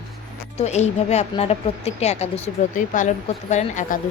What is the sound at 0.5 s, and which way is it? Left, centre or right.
A woman's voice, left.